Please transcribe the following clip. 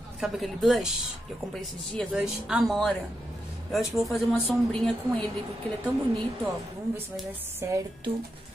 Sabe aquele blush que eu comprei esses dias? Blush Amora. Eu acho que vou fazer uma sombrinha com ele, porque ele é tão bonito, ó. Vamos ver se vai dar certo.